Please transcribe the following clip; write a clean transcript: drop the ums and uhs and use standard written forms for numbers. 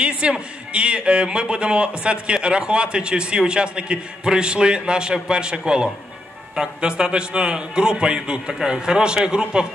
8. І ми будемо все-таки рахувати, чи всі учасники пройшли наше перше коло. Так, достаточно группа идут, такая хорошая группа.